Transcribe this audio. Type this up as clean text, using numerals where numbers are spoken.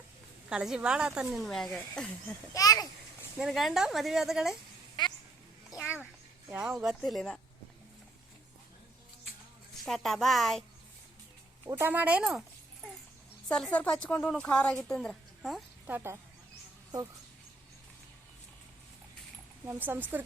ಕಾಳಜಿ ಭಾಳ ಆತ ನಿನ್ನ ಮ್ಯಾಗ. ನಿನ್ನ ಗಂಡ ಮದುವೆ ಆದಗಳೇ ಯಾವ ಗೊತ್ತಿಲ್ಲ. ಟಾಟಾ ಬಾಯ್. ಊಟ ಮಾಡೇನು? ಸ್ವಲ್ಪ ಸ್ವಲ್ಪ ಹಚ್ಕೊಂಡು ಖಾರ ಆಗಿತ್ತಂದ್ರೆ. ಹಾಂ, ಟಾಟಾ ಹೋಗು. ನಮ್ಮ ಸಂಸ್ಕೃತಿ.